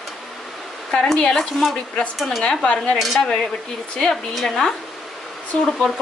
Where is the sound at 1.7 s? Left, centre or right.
Left.